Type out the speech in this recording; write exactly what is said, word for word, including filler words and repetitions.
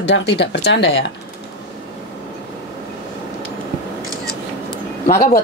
Sedang tidak bercanda ya. Maka buat